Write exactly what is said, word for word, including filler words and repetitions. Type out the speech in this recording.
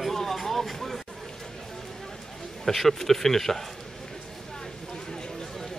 Erschöpfte Finisher.